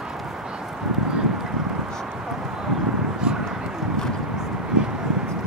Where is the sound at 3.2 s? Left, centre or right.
Right.